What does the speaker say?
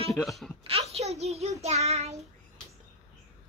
I show you, you die.